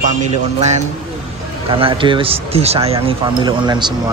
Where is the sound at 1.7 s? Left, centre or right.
Centre.